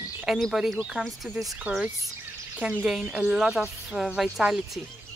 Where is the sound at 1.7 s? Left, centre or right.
Right.